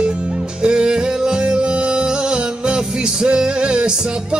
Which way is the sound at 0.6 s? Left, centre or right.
Centre.